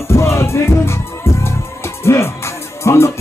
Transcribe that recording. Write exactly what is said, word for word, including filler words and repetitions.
Plug, nigga. Yeah, I'm the